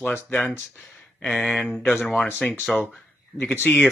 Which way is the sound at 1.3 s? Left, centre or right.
Centre.